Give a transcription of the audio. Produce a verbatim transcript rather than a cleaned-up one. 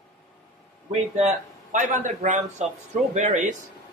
With uh, five hundred grams of strawberries.